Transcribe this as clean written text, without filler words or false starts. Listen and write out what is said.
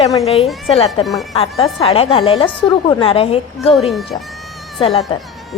मंडळी, चला तर मग आता साड्या घालायला सुरू होणार आहेत गौरींच्या. चला तर.